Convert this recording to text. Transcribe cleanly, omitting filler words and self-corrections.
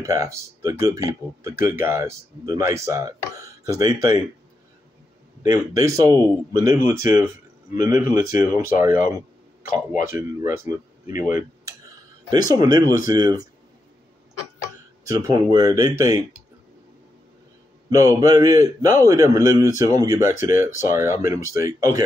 Empaths, the good people, the good guys, the nice side. Because they think they so manipulative. I'm sorry, I'm caught watching wrestling. Anyway, they so manipulative to the point where they think, no, better yet, not only they're manipulative, I'm gonna get back to that. Sorry, I made a mistake. Okay.